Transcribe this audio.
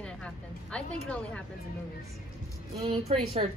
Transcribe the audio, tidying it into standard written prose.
It happen. I think it only happens in movies. I'm pretty sure.